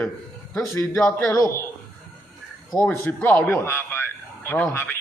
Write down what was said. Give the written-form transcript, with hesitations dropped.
ทั้งฉีดยาแก้โรคโควิด-19 ด้วย พาไป ฮะ พาไป